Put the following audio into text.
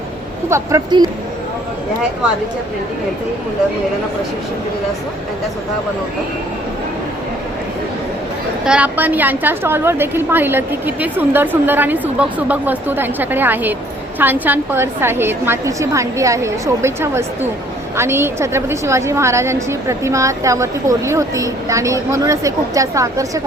खूप अप्रतिम. या आहेत वारलीच्या पेंटिंग. यांचंही मुलं महिलांना प्रशिक्षण दिलेलं असतं आणि त्या स्वतः बनवतात. तर आपण यांच्या स्टॉलवर देखील पाहिलं की किती सुंदर सुंदर आणि सुबक सुबक वस्तू त्यांच्याकडे आहेत. छान छान पर्स आहेत, मातीची भांडी आहे, शोभेच्या वस्तू आणि छत्रपती शिवाजी महाराजांची प्रतिमा त्यावरती कोरली होती आणि म्हणूनच हे खूप जास्त आकर्षक.